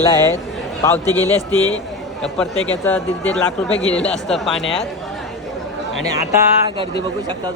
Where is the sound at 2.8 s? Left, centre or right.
Centre.